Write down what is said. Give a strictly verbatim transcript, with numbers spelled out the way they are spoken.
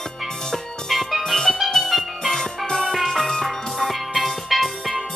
(no speech)